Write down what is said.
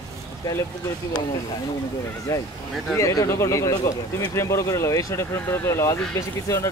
তাহলে পুকুরে চুবাও মনে মনে করে রাখো, যাই। এটা ঢোকো ঢোকো ঢোকো, তুমি ফ্রেম বড় করে লাও, এই শটে ফ্রেম বড় করে লাও। আজিজ বেশি কিছু না।